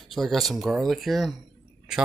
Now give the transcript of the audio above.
So I got some garlic here.